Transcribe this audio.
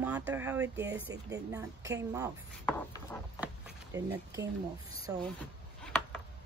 Matter how it is, it did not came off. Did not came off. So.